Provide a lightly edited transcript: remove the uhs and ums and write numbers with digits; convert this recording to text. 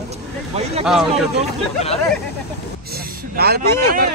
Okay.